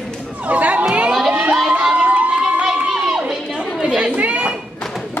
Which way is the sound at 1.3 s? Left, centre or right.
Right.